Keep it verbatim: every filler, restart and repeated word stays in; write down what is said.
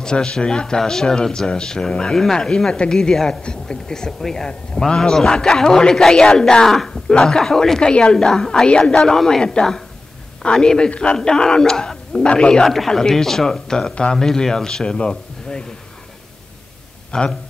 רוצה שהיא תאשר את זה. ש... אמא, אמא, תגידי את, תספרי את. מה הרופא? לקחו לי כילדה, לקחו לי כילדה, הילדה לא מתה. אני בקרטון בריות אני שואל, תעני לי על שאלות. רגע. את.